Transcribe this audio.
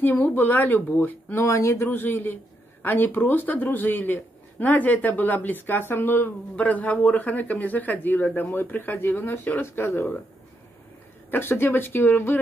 Нему была любовь, но они дружили. Они просто дружили. Надя это была близка со мной в разговорах, она ко мне заходила домой, приходила, она все рассказывала. Так что, девочки, вы